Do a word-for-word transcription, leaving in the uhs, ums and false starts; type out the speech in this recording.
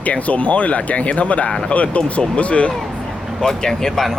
แกงสมเฮานี่แหละแกงเห็ดธรรมดานะเขาเอิ้นต้มสมซื่อๆเพราะแกงเห็ดบ้าน